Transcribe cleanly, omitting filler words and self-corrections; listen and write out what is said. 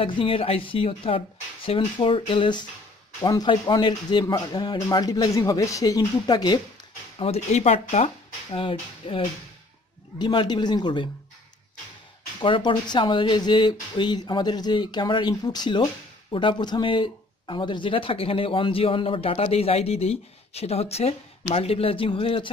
এর আইসি অর্থাৎ 74LS151-এর যে মাল্টিপ্লেক্সিং হবে সেই ইনপুটটাকে আমাদের এই পার্টটা ডিমাল্টিপ্লেক্সিং করবে। করার পর হচ্ছে আমাদের যে ক্যামেরার ইনপুট ছিল ওটা প্রথমে আমাদের যেটা থাকে এখানে 1G1 আমরা ডাটা দিই যাই দিয়ে দিই, সেটা হচ্ছে মাল্টিপ্লেক্সিং হয়ে হচ্ছে।